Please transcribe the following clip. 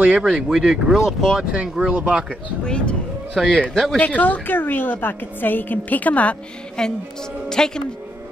Everything. We do Gorilla pipes and Gorilla buckets. We do. So yeah, that was They're called Gorilla buckets, so you can pick them up and take them.